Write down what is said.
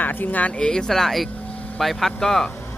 ทีมงานเออิสระอีกใบพัดก็